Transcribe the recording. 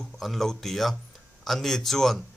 An lo ti a. Ani chuan.